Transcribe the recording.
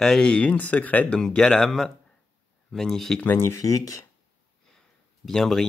Allez, une secrète, donc Gallame. Magnifique, magnifique. Bien brillant.